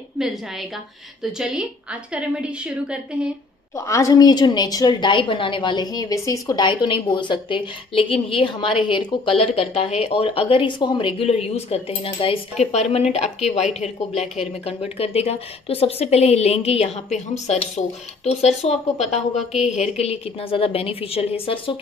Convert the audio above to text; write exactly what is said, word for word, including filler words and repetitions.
मिल जाएगा। तो चलिए आज का रेमेडी शुरू करते हैं। तो आज हम ये जो नेचुरल डाई बनाने वाले हैं, वैसे इसको डाई तो नहीं बोल सकते, लेकिन ये हमारे हेयर को कलर करता है और अगर इसको हम रेगुलर यूज़ करते हैं ना गाइस, के परमानेंट आपके वाइट हेयर को ब्लैक हेयर में कन्वर्ट कर देगा। तो सबसे पहले लेंगे यहाँ पे हम सरसों। तो सरसों आपको पता होगा कि हेयर के लिए कितना ज़्यादा बेनिफिशियल है। सरसों।